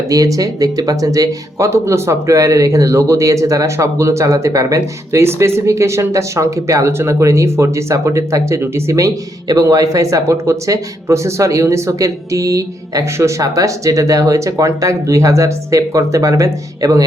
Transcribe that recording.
দিয়েছে। দেখতে পাচ্ছেন যে কতগুলো সফটওয়্যারের এখানে লোগো দিয়েছে, তারা সবগুলো চালাতে পারবেন। তো এই স্পেসিফিকেশনটা সংক্ষেপে আলোচনা করে নিই। 4G supported থাকছে দুটি সিমেই এবং ওয়াইফাই সাপোর্ট করছে। প্রসেসর ইউনিসকের T127 যেটা দেওয়া হয়েছে। কন্ট্যাক্ট 2000 সেভ করতে পারবেন এবং